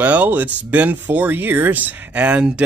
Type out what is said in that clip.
Well, it's been 4 years, and